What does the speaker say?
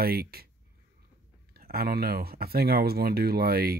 Like, I don't know. I think I was going to do like